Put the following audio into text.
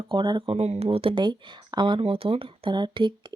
করার কোনো মুরদ নেই আমার মতন, তারা ঠিক।